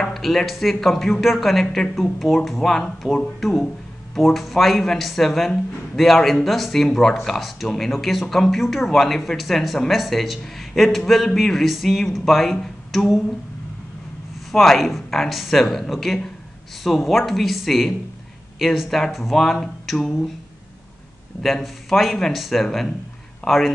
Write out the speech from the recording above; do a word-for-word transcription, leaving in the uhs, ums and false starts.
Let's say computer connected to port one, port two, port five and seven, they are in the same broadcast domain. Okay, so computer one, if it sends a message, it will be received by two, five and seven. Okay, so what we say is that one, two, then five and seven are in